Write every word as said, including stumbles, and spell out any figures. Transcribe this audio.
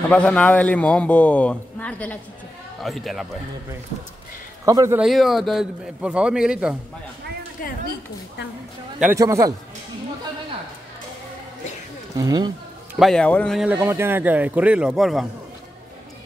No pasa nada de limón, bo. Mar de la chicha. Ay, te la pues. Cómpreselo ahí, por favor, Miguelito. Qué rico están. ¿Ya le echó más sal? Uh-huh. Vaya, ahora enséñale cómo tiene que escurrirlo, porfa.